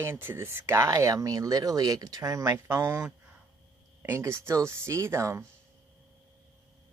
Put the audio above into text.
Into the sky. I mean, literally, I could turn my phone and you could still see them.